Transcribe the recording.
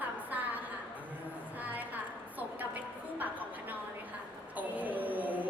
ความซ่าค่ะ ใช่ค่ะ สมกับเป็นคู่ปรับของพนอเลยค่ะ โอ้โห